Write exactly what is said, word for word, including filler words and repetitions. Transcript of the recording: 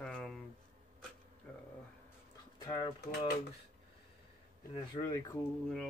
Um, uh, tire plugs, and this really cool little.